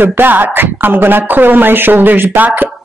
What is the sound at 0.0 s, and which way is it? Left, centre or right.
A man's voice, right.